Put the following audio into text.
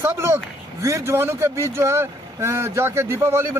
सब लोग वीर जवानों के बीच जो है जाके दीपावली।